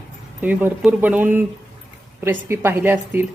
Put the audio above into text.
तुम्ही भरपूर बनवून रेसिपी पाहिल्या असतील.